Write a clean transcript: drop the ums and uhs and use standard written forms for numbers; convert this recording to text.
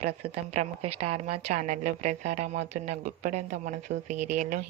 ప్రస్తుతం ప్రముఖ స్టార్ మా ఛానల్లో ప్రసారమవుతున్న గుప్పెడంత మనసు సీరియల్లో.